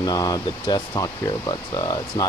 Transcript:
The desktop here, but it's not.